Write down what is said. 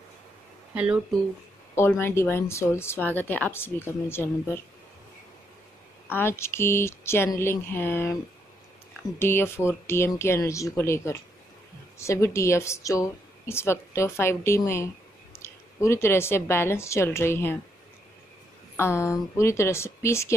Hello to all my divine soul, स्वागत है आप सभी का मेरे चैनल पर। आज की चैनलिंग है DF और TM की एनर्जी को लेकर। सभी DFs जो इस वक्त 5D में पूरी तरह से बैलेंस चल रही हैं, पूरी तरह से पीस के।